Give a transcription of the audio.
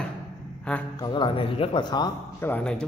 Ha. Còn cái loại này thì rất là khó. Cái loại này chúng